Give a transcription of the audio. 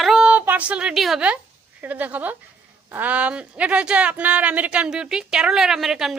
আরও parcel ready হবে, সেটা দেখাবো। এটা হচ্ছে আপনার আমেরিকান বিউটি, ক্যারলের আমেরিকান।